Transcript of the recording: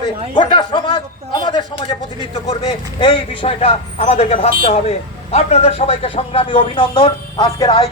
গোটা সমাজ আমাদের সমাজে প্রতিনিধিত্ব করবে, এই বিষয়টা আমাদেরকে ভাবতে হবে। আপনাদের সবাইকে সংগ্রামী অভিনন্দন। আজকের আয়োজন।